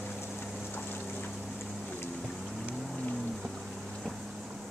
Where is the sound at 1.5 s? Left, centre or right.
Centre.